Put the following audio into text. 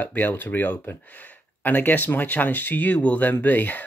be able to reopen. And I guess my challenge to you will then be,